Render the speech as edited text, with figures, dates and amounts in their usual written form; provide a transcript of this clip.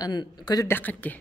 Көтүрдэххит дии.